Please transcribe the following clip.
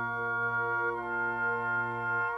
(no speech)